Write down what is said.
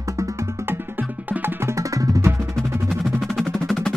(no speech)